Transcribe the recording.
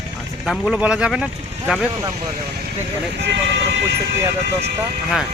আচ্ছা, দামগুলো বলা যাবে না? যাবে তো? দাম বলা যাবে না। মানে মনে করো 65,000 10টা। হ্যাঁ।